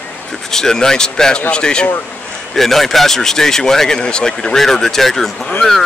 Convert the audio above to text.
It's a nine-passenger station. Yeah, nine-passenger station wagon, and it's like with the radar detector. And